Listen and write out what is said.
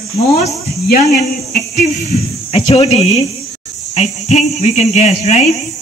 Most young and active HOD, I think we can guess, right?